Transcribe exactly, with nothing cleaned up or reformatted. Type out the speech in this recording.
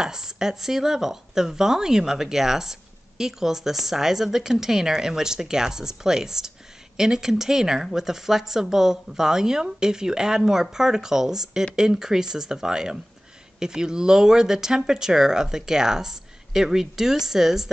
S at sea level. The volume of a gas equals the size of the container in which the gas is placed. In a container with a flexible volume, if you add more particles, it increases the volume. If you lower the temperature of the gas, it reduces the